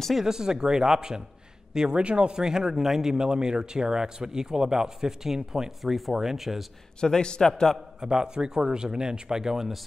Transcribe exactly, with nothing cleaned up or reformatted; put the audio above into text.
See, this is a great option. The original three hundred ninety millimeter T R X would equal about fifteen point three four inches, so they stepped up about three quarters of an inch by going the